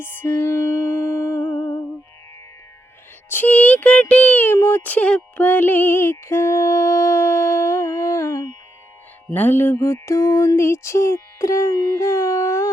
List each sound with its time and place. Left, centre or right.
0.0 s music: left
3.2 s music: left
9.3 s music: left
9.7 s music: left
11.7 s a sound: left